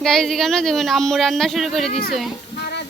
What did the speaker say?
Guys, এখানে দেখুন আম্মু রান্না শুরু করে দিছে।